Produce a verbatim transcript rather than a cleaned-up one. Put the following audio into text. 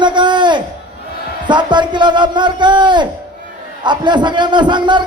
काय सात तारखेला दाबणार काय? आपल्या सगळ्यांना सांगणार.